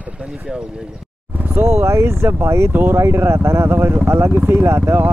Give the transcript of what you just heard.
पता नहीं क्या हो गया ये। सो गाइस जब भाई दो राइडर रहता है ना तो फिर अलग फील आता है।